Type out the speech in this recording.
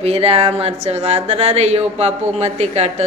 बीरा, मारे चादरा रे यो पापो मती काटो।